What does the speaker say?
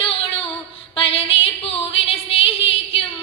പനിനീർ പൂവിനെ സ്നേഹിക്കും.